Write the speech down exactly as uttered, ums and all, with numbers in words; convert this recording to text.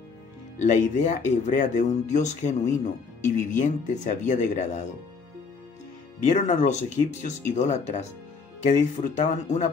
La idea hebrea de un Dios genuino y viviente se había degradado. Vieron a los egipcios idólatras que disfrutaban una